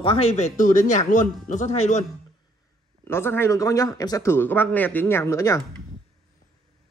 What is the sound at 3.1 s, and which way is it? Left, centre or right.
Speech, centre.